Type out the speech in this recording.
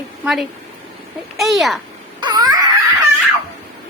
মারি এইয়া।